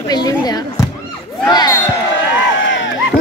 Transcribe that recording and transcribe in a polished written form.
Building da.